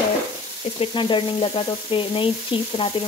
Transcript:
है, इस पर इतना डर नहीं लग रहा था, उस पर नई चीज़ बनाते हुए।